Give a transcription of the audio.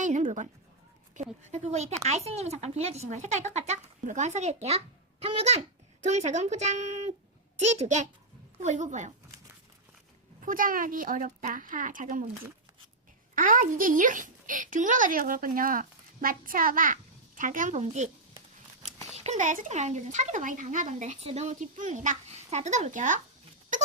있는 물건. 그리고 이 펜 아이스님이 잠깐 빌려주신 거예요. 색깔 똑같죠? 물건 소개할게요. 다음 물건! 좀 작은 포장지 2개. 우와, 이거 봐요. 포장하기 어렵다. 하, 작은 봉지. 아, 이게 이렇게 둥글어가지고 그렇군요. 맞춰봐. 작은 봉지. 근데 솔직히 말하면 요즘 사기도 많이 당하던데 진짜 너무 기쁩니다. 자, 뜯어볼게요.